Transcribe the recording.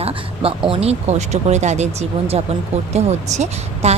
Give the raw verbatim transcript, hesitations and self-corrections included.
বা অনেক কষ্ট করে তাদের জীবনযাপন করতে হচ্ছে। তাই।